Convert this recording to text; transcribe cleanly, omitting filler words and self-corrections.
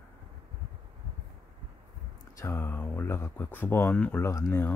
자, 올라갔고요. 9번 올라갔네요.